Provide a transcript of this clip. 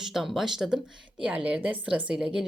Başladım. Diğerleri de sırasıyla gelecek.